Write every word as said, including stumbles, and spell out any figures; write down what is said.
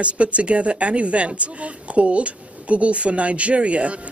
Has put together an event called Google for Nigeria.